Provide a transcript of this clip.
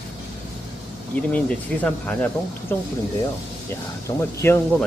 이름이 이제 지리산 반야봉 토종꿀인데요. 야, 정말 귀한 거.